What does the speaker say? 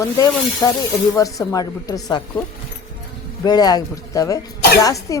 ಒಂದೇ ಒಂದು ಸಾರಿ ರಿವರ್ಸ್ ಮಾಡಿಬಿಟ್ರೆ ಸಾಕು, ಬೇಳೆ ಆಗಿಬಿಡ್ತವೆ. ಜಾಸ್ತಿ.